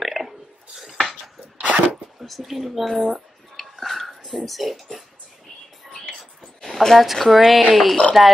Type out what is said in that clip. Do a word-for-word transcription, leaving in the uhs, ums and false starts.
I was thinking about, let me see. Oh, that's great. That